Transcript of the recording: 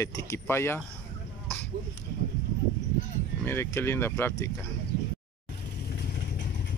Tiquipaya. Mire qué linda práctica.